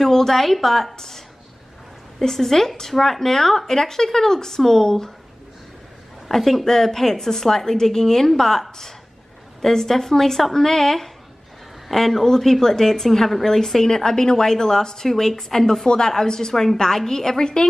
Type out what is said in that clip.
All day, but this is it right now. It actually kind of looks small. I think the pants are slightly digging in, but there's definitely something there. And all the people at dancing haven't really seen it. I've been away the last 2 weeks, and before that I was just wearing baggy everything.